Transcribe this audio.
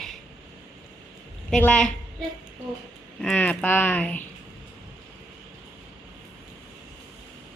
เลขอะไร เลข6 ไป